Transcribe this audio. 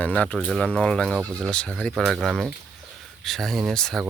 নাটোর জেলার নলডাঙ্গা উপজেলার শাঁখারিপাড়া গ্রামে শাহিনের ছাগল।